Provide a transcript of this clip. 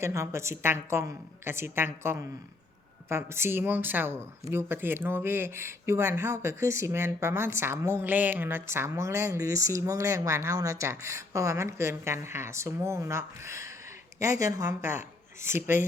จันหอมก็สิตั้งกล้อง4 โมงเช้าอยู่ประเทศนอร์เวย์อยู่บ้านเฮาก็คือสิแม่นประมาณ3 โมงแลงเนาะ3 โมงแลงหรือ4 โมงแลงบ้านเฮาเนาะจ้ะเพราะว่ามันเกินกัน5 ชั่วโมงเนาะ ยายจันหอมก็สิไป